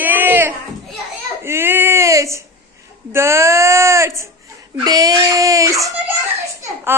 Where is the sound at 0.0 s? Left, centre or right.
Right.